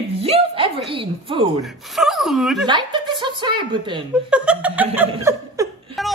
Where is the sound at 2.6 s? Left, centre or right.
Centre.